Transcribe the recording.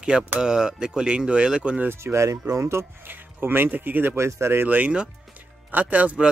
Aqui decolhendo ele quando eles estiverem pronto. Comenta aqui que depois estarei lendo. Até os próximos.